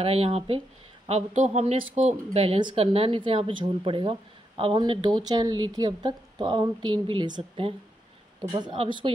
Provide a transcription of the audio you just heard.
रहा है यहाँ पे। अब तो हमने इसको बैलेंस करना है, नहीं तो यहाँ पे झोल पड़ेगा। अब हमने 2 चैन ली थी अब तक, तो अब हम 3 भी ले सकते हैं। तो बस अब इसको।